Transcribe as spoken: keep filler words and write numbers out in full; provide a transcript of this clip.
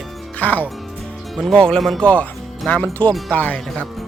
ข้าว มันงอกแล้วมันก็น้ำมันท่วมตายนะครับ